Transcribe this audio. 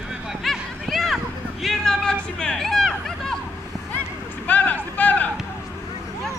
Γύρνα, Μάξιμε! Στην μπάλα, στην μπάλα!